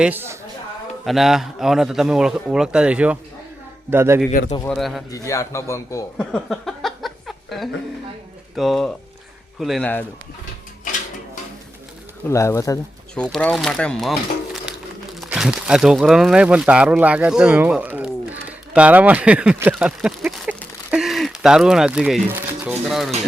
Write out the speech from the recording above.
અને આવવાના તો તમે ઓળખતા જ હશો, દાદાગીરી કરતો ફરે હે. જીજે 8નો બંકો. તો શું લઈને આવ્યો તું? શું લાવ્યો બતા? છોકરાઓ માટે મમ. આ છોકરાનું નહીં પણ તારું લાગે છે હું તારા માટે તારું સાચું કહીએ. છોકરાઓનું.